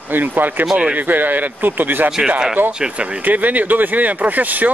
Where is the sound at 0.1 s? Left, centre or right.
Right.